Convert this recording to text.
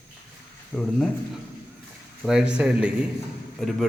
ഇവിടുന്ന് റൈറ്റ് സൈഡിലേക്ക് ഒരു.